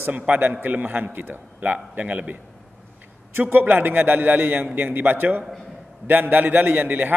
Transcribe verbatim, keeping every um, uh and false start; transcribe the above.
Sempadan kelemahan kita. Lah, jangan lebih. Cukuplah dengan dalil-dalil yang, yang dibaca dan dalil-dalil yang dilihat.